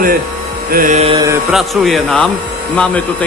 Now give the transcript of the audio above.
Pracuje nam. Mamy tutaj